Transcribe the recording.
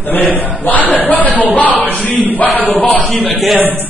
تمام. وعندك 1 و24، 1 و24 يبقى كام؟